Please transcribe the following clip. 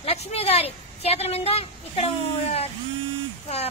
లక్ష్మి గారి చేతుల మీద ఇక్కడ.